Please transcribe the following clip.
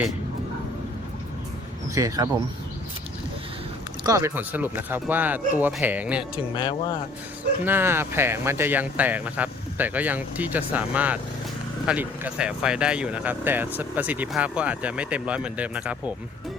โอเคครับผม ก็เป็นผลสรุปนะครับว่าตัวแผงเนี่ยถึงแม้ว่าหน้าแผงมันจะยังแตกนะครับ แต่ก็ยังที่จะสามารถ ผลิตกระแสไฟได้อยู่นะครับ แต่ประสิทธิภาพก็อาจจะไม่เต็มร้อยเหมือนเดิมนะครับผม